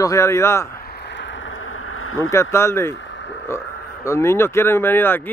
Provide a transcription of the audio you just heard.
Realidad. Nunca es tarde. Los niños quieren venir aquí.